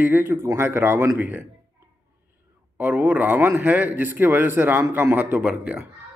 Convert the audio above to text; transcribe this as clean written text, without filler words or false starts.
गई क्योंकि वहाँ एक रावण भी है, और वो रावण है जिसकी वजह से राम का महत्व बढ़ गया।